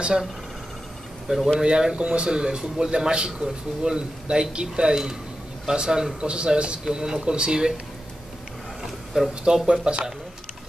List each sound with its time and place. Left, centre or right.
1.3 s a man's voice: centre
1.6 s a man's voice: centre
8.8 s a sound: centre
9.7 s speech: right